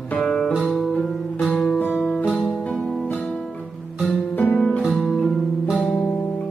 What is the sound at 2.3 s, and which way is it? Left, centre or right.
Music, left.